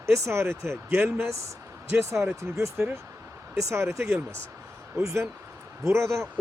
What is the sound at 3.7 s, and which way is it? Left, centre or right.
Speech, right.